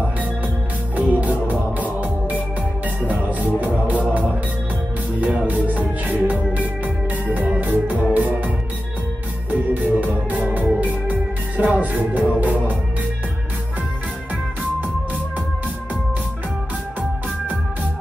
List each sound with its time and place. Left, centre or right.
0.9 s music: right
5.2 s music: right